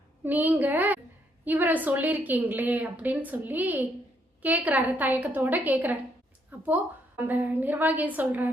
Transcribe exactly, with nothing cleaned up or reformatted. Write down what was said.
நீங்கள் இவரை சொல்லியிருக்கீங்களே அப்படின்னு சொல்லி கேட்குறாரு, தயக்கத்தோட கேட்குறாரு. அப்போது அந்த நிர்வாகி சொல்கிறாரு.